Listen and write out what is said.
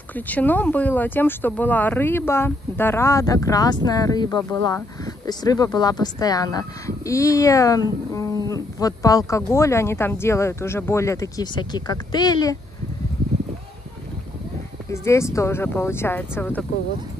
Включено было тем, что была рыба, дорадо, красная рыба была. То есть рыба была постоянно. И вот по алкоголю они там делают уже более такие всякие коктейли. И здесь тоже получается вот такой вот.